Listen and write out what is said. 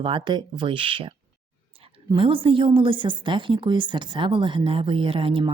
Вище. Ми ознайомилися з технікою серцево-легеневої реанімації.